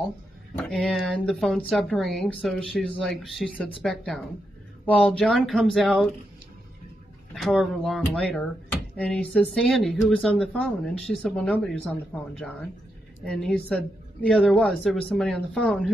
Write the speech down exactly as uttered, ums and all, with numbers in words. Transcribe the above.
And the phone stopped ringing, so she's like, she sits back down. Well, John comes out however long later, and he says, Sandy, who was on the phone? And she said, well, nobody was on the phone, John. And he said, yeah, there was. There was somebody on the phone.